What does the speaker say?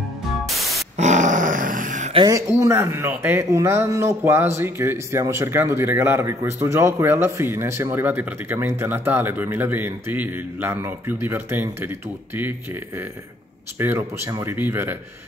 È un anno quasi che stiamo cercando di regalarvi questo gioco e alla fine siamo arrivati praticamente a Natale 2020, l'anno più divertente di tutti, che spero possiamo rivivere.